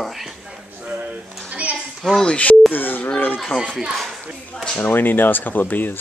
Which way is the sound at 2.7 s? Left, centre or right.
Left.